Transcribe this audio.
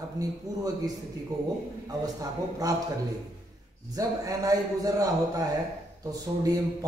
अपनी पूर्व की स्थिति को, वो अवस्था को प्राप्त कर लेगी। जब Ni गुजर रहा होता है तो सोडियम।